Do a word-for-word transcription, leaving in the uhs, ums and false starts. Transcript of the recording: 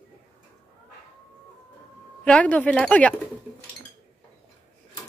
रख दो फिलहाल। हो गया।